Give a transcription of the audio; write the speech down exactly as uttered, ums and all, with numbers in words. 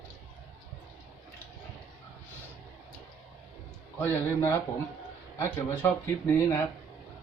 ก็อย่าลืมนะครับผม ถ้าเกิดว่าชอบคลิปนี้นะครับ